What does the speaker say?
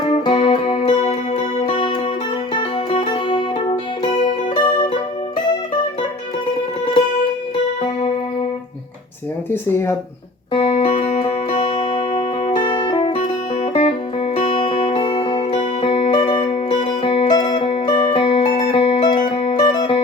เสียงที่สี่ครับ